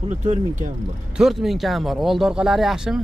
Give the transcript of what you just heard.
Puli 4000 kam bor. 4000 kam bor. Oldi orqalari yaxshimi?